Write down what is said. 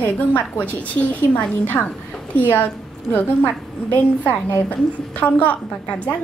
Thể gương mặt của chị Chi khi mà nhìn thẳng thì nửa gương mặt bên phải này vẫn thon gọn và cảm giác.